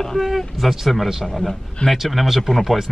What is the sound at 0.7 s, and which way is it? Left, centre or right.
Speech, centre.